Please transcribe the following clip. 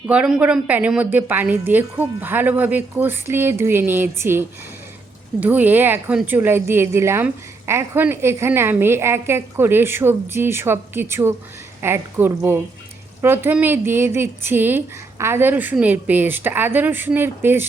গরম গরম প্যানের মধ্যে পানি দিয়ে খুব ভালোভাবে কষলিয়ে ধুয়ে নিয়েছি। ধুয়ে এখন চুলায় দিয়ে দিলাম। এখন এখানে আমি এক এক করে সবজি সব কিছু অ্যাড করব। প্রথমে দিয়ে দিচ্ছি আদা রসুনের পেস্ট। আদা রসুনের পেস্ট।